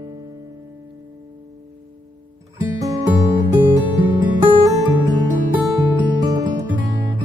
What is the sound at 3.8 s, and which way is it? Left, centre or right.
Music, centre.